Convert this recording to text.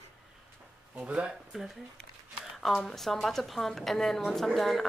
What was that? Nothing. So I'm about to pump, and then once I'm done,